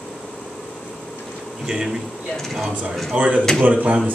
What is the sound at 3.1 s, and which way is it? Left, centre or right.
Speech, right.